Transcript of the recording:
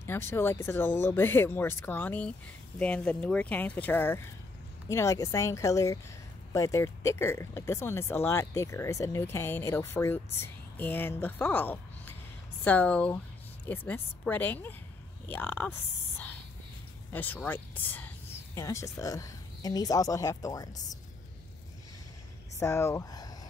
And I feel like it's a little bit more scrawny than the newer canes, which are, you know, like the same color, but they're thicker. Like this one is a lot thicker. It's a new cane. It'll fruit in the fall. So it's been spreading. Yes, that's right. And it's just a, and these also have thorns. So